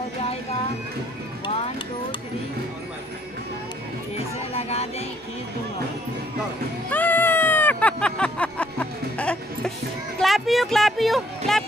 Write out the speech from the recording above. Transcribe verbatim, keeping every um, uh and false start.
हो जाएगा। One two three, ऐसे लगा दें, खींच दूंगा। Clap you, clap you, clap.